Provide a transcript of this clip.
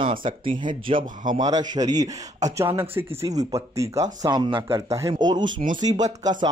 आ सकती हैं जब हमारा शरीर अचानक से किसी विपत्ति का सामना करता है और उस मुसीबत का।